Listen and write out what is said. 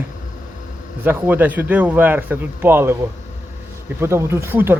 Заходить сюди вверх, це тут паливо. І потім тут футор.